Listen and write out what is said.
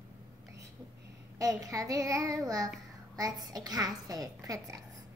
And Cartoon Network what's a cat's favorite princess?